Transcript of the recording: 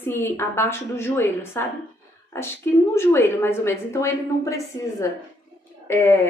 Assim, abaixo do joelho, sabe? Acho que no joelho, mais ou menos. Então, ele não precisa.